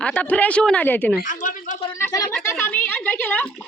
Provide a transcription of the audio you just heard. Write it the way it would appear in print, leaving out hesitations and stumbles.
आता फ्रेश होऊन आली आहे तिनं. आंघोळ बिंघोळ करून चला, मस्त आम्ही एन्जॉय केलं.